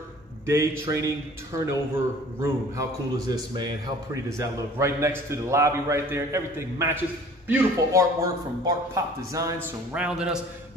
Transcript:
Day training turnover room. How cool is this, man? How pretty does that look? Right next to the lobby right there. Everything matches. Beautiful artwork from Bartpop Design surrounding us.